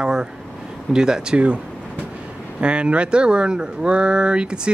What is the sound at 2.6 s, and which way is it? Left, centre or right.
Speech, right.